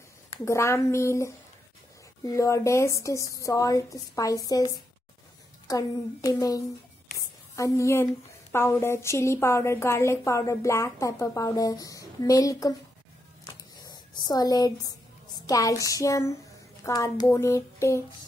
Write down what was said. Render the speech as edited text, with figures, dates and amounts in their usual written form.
gram meal, iodized salt, spices, condiments, onion powder, chili powder, garlic powder, black pepper powder, milk, solids, calcium carbonate.